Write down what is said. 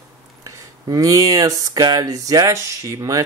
Не скользящий.